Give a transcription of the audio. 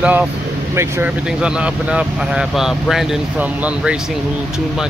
Off, make sure everything's on the up and up. I have Brandon from Lund Racing who tuned my